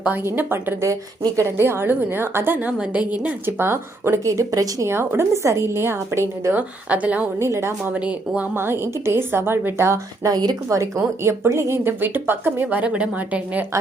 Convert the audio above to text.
என்ன பண்றது, நீ கிடந்து அழுவுன்னு அதான் நான் வந்தேன். என்ன ஆச்சுப்பா, உனக்கு இது பிரச்சனையா, உடம்பு சரியில்லையா அப்படின்னதும், அதெல்லாம் ஒன்றும் இல்லடா மாவனே, உன் அம்மா என்கிட்டயே சவால் விட்டா, நான் இருக்க வரைக்கும் என் பிள்ளைய இந்த வீட்டு பக்கமே வர விட மாட்டேன்னு.